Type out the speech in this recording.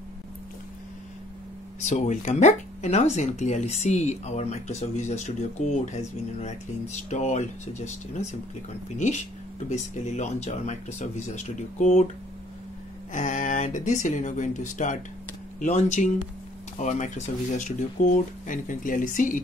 So welcome back, and now as you can clearly see, our Microsoft Visual Studio Code has been rightly installed. So just simply click on finish to basically launch our Microsoft Visual Studio Code, and this will going to start launching our Microsoft Visual Studio Code, and you can clearly see.